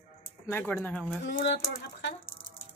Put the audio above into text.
मैं गुड़ ना खाऊंगा। नून परोठा पका।